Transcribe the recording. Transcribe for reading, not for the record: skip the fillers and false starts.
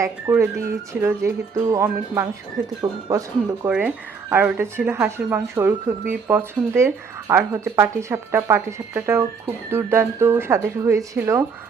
Pack করে দিয়েছিল, যেহেতু অমিত মাংস খেতে খুবই পছন্দ করে। আর ওটা ছিল হাঁসের মাংস, ওর খুবই পছন্দের। আর হচ্ছে পাটিসাপটাটাও খুব দুর্দান্ত স্বাদের হয়েছিল।